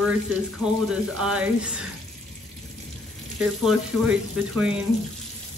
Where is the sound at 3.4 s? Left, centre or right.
Centre.